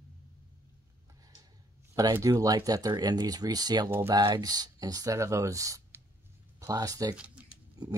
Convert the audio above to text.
But I do like that they're in these resealable bags instead of those plastic, you